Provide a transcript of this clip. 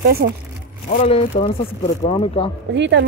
Pesos. Órale, también está súper económica. Sí, también.